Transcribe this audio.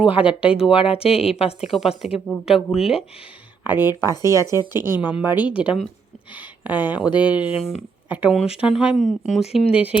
হাজারটাই দুয়ার আছে, এই পাশ থেকে ও পাশ থেকে পুরোটা ঘুরলে। আর এর পাশেই আছে হচ্ছে ইমামবাড়ি, যেটা ওদের একটা অনুষ্ঠান হয় মুসলিম দেশে।